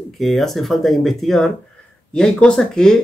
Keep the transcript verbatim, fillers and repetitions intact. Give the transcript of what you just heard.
Que hace falta investigar y hay cosas que